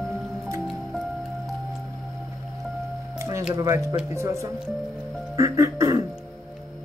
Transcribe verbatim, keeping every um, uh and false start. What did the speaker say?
Не забывайте подписываться.